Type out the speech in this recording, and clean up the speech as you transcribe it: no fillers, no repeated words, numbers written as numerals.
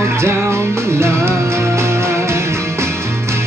Down the line.